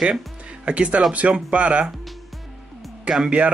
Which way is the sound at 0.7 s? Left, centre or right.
Right.